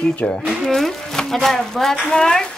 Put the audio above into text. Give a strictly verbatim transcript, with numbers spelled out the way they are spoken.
Teacher. Mm-hmm. I got a bookmark.